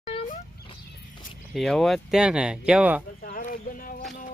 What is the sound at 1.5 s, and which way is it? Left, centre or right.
Speech, centre.